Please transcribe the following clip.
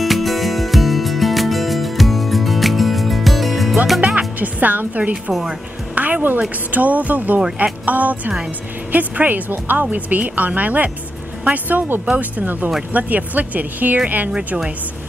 Welcome back to Psalm 34. I will extol the Lord at all times. His praise will always be on my lips. My soul will boast in the Lord. Let the afflicted hear and rejoice.